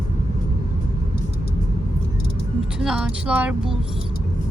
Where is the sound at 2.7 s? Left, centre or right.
Centre.